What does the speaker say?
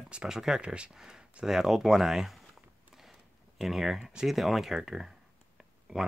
Special characters. So they had Old One Eye in here. Is he the only character? One